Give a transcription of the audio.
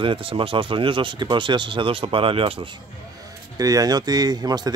Δίνετε σε εμάς στο Άστρος News, όσο και η παρουσία σας εδώ στο παράλιο Άστρος. Κύριε Γιαννιώτη, είμαστε